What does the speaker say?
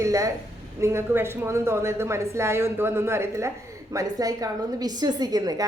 ഇല്ല, നിങ്ങൾക്ക് വിഷമമൊന്നും തോന്നരുത്. മനസ്സിലായോ എന്തുവാന്നൊന്നും അറിയത്തില്ല, മനസ്സിലായി കാണുമെന്ന് വിശ്വസിക്കുന്നു.